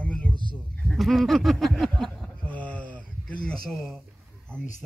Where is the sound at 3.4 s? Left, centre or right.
Centre.